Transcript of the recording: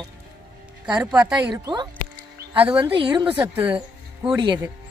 கருப்பாக தான் இருக்கும். அது வந்து இரும்பு சத்து கூடியது.